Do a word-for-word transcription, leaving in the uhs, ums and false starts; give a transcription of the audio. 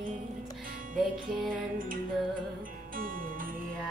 They can look me in the eye.